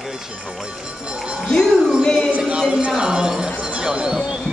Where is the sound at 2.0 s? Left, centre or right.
Left.